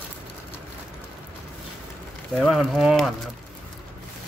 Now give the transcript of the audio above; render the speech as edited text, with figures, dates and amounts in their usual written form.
ใส่มาฮ้อนๆ ครับ